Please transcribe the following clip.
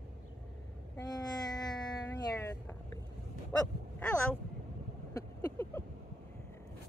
And here's Poppy. Whoa, hello.